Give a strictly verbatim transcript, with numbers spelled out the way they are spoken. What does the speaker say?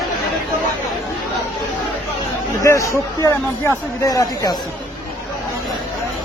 এদের শক্তি আর এনার্জি আছে বিধায় এরা ঠিক আছে।